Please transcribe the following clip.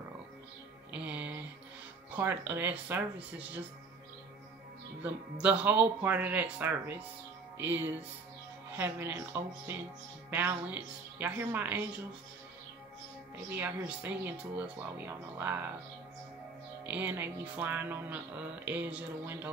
And part of that service is just the whole part of that service is having an open balance. Y'all hear my angels? They be out here singing to us while we on the live. And they be flying on the edge of the window.